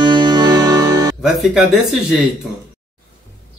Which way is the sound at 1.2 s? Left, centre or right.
Centre.